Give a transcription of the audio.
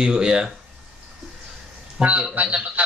Bu ya. Mungkin. Pada.